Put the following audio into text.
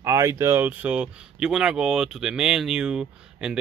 Idle. So you're gonna go to the menu and